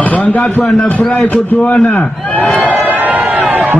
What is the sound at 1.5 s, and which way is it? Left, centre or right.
Speech, left.